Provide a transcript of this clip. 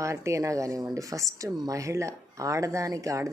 Party అయినా కానివ్వండి, first మహిళ ఆడదానికి.